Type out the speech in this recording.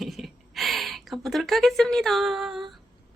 가보도록 하겠습니다.